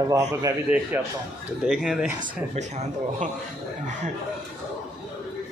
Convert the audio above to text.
वहाँ पर मैं भी देख के आता हूँ। तो देखने दें, परेशान तो हो।